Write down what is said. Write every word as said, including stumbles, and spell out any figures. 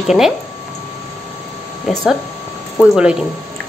কেনে গেছত পুৰিবলৈ দিম।